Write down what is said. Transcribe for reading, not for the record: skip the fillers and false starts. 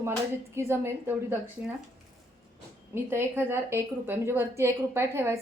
तुम्हाला जितकी जमेल तेवढी दक्षिणा. मी तर 1001 रुपये, म्हणजे वरती 1 रुपया ठेवायचा.